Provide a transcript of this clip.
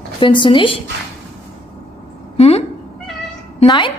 Findest du nicht? Hm? Nein?